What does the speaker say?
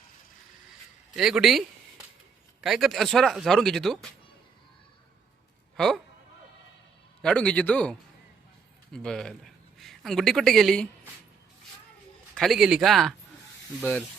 ए गुडी, काय करते? अरे स्वरा, झाडून घ्यायची तू? हो, झाडून घ्यायची तू. बर, आणि गुड्डी कुठे गेली? खाली गेली का? बर.